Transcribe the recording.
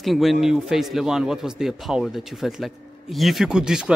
When you faced Levan, what was the power that you felt like? If you could describe.